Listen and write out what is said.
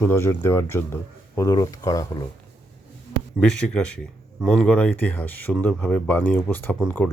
সুনজর দেওয়ার জন্য অনুরোধ করা হলো। বৃশ্চিক রাশি, মন গড়া ইতিহাস সুন্দরভাবে বানিয়ে উপস্থাপন করলে।